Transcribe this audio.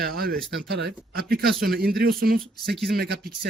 iOS'ten tarayıp aplikasyonu indiriyorsunuz. 8 megapiksel.